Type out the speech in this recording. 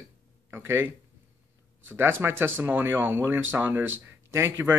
Okay? So that's my testimonial on William Saunders. Thank you very